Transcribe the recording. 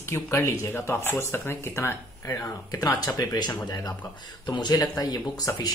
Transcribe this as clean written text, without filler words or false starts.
कर लीजिएगा तो आप सोच सकते हैं कितना अच्छा प्रिपरेशन हो जाएगा आपका। तो मुझे लगता है ये बुक सफिशिएंट।